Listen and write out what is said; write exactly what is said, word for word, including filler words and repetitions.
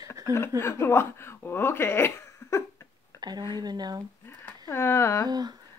Well, okay. I don't even know. Uh.